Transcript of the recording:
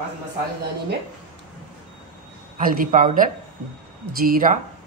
मसालेदानी में हल्दी पाउडर, जीरा,